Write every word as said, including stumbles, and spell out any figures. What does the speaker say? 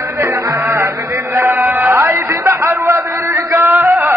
هاي في بحر وبركة.